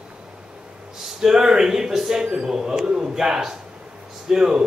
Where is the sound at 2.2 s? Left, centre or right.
Right.